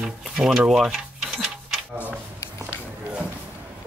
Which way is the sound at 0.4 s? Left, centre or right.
Centre.